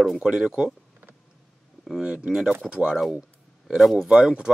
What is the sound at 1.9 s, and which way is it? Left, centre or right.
A man's voice, centre.